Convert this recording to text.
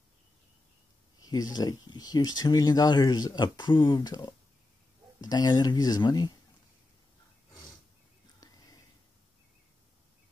He's like, here's $2 million approved. They're not gonna let him use his money?